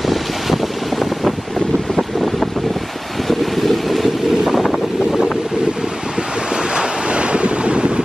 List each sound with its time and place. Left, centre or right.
0.0 s vehicle: centre
3.3 s wind noise: centre
6.5 s waves: right